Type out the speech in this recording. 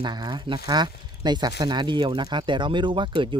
นานะคะ ในศาสนาเดียวนะคะ แต่เราไม่รู้ว่าเกิดอยู่